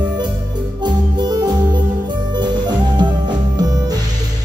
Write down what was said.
(no speech)